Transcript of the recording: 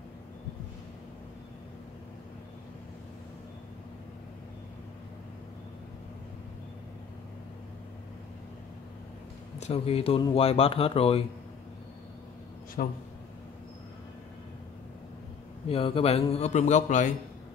Sau khi tool wipe bát hết rồi, xong. Bây giờ các bạn up ROM gốc lại.